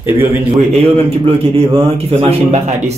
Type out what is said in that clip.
Epi yo vin wi, e yo menm ki bloke devan an, ki fè machin pa ka desann.